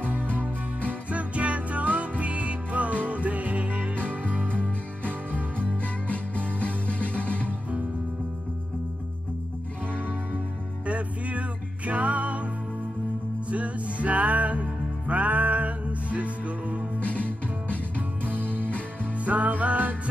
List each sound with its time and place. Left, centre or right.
1.1 s music: right
4.6 s music: left
10.9 s music: right
13.5 s music: right
17.0 s music: left
18.2 s music: right
18.5 s music: left
19.1 s music: right